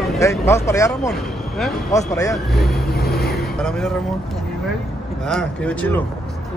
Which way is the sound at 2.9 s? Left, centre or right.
Left.